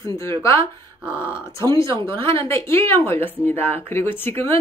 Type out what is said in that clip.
분들과 정리정돈 하는데 1년 걸렸습니다. 그리고 지금은